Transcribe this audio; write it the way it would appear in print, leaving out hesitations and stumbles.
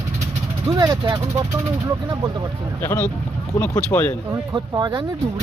ডুবে গেছে, এখন বর্তমানে উঠলো কিনা বলতে পারছি না। এখনো কোনো খোঁজ পাওয়া যায়নি? এখন খোঁজ পাওয়া যায়নি, ডুবরি।